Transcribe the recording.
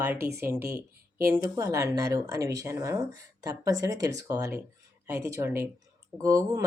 Qualities ఏంటి, ఎందుకు అలా అన్నారు అనే విషయాన్ని మనం తప్పనిసరిగా తెలుసుకోవాలి. అయితే చూడండి, గోవు.